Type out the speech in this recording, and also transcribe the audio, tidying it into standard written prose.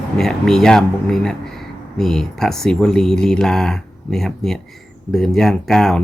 เนี่ยมีย่ามพวกนี้นะ นี่พระศิวลีลีลานี่ครับเนี่ยเดินย่างก้าว